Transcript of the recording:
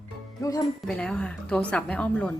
ลูกทำไปแล้วค่ะ โทรศัพท์แม่อ้อมหล่น